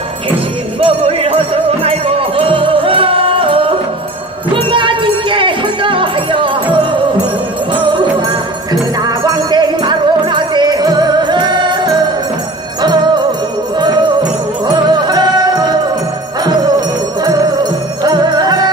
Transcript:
계신 법을 허서 말고 부모님께 효도하여 그나광땡 바로나되.